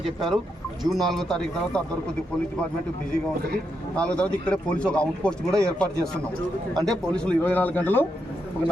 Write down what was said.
చెప్పారు. జూన్ 4వ తారీఖు తర్వాత అంతవరకు కొద్దిగా పోలీస్ డిపార్ట్మెంట్ బిజీగా ఉంటుంది. 4వ తర్వాత ఇక్కడే పోలీసు ఒక అవుట్ పోస్ట్ కూడా ఏర్పాటు చేస్తున్నాం. అంటే పోలీసులు 24 గంటలు ఒక.